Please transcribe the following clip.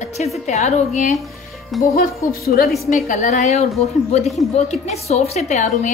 अच्छे से तैयार हो गए हैं, बहुत खूबसूरत इसमें कलर आया और वो देखिए वो कितने सॉफ्ट से तैयार हुए हैं।